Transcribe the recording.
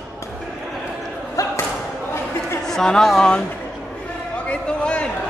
Sana all. Okay, 2-1.